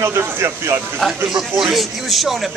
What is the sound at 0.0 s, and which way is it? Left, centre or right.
Speech, right.